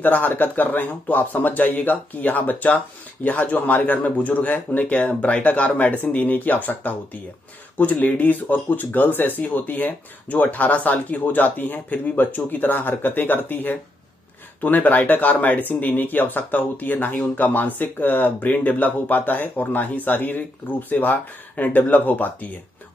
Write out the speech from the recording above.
तरह हरकत कर रहे हो तो आप समझ जाइएगा कि यह बच्चा, यह जो हमारे घर में बुजुर्ग है, उन्हें baryta carb medicine देने की आवश्यकता होती है। कुछ लेडीज और कुछ गर्ल्स ऐसी होती हैं जो 18 साल की हो जाती हैं फिर भी बच्चों की तरह हरकतें करती है, तो उन्हें baryta carb medicine देने की आवश्यकता होती है। ना ही उनका मानसिक ब्रेन डेवलप हो पाता है और ना ही शारीरिक रूप से वह डेवलप हो पाती है।